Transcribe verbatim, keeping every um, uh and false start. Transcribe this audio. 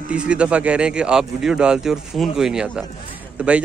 तीसरी दफ़ा कह रहे हैं कि आप वीडियो डालते हो और फ़ोन कोई नहीं आता। तो भाई।